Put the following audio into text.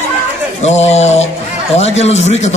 Ο Άγγελος βρήκε το.